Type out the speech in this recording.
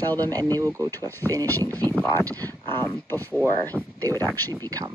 Sell them, and they will go to a finishing feedlot before they would actually become